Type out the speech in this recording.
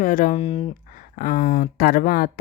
తర్వాత.